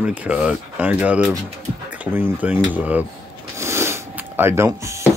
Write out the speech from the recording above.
Cut. I gotta clean things up. I don't.